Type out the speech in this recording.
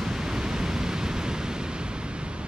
(no speech)